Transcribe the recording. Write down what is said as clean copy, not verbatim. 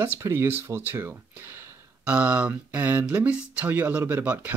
That's pretty useful too. And let me tell you a little bit about